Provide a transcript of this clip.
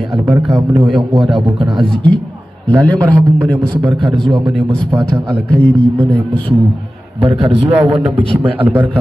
Albarka, mune wa 'yan uwa da abokan arziki lale marhabin, mune musu barka da zuwa, mune musu fatan alkhairi, mune musu barka da zuwa wannan biki mai albarka.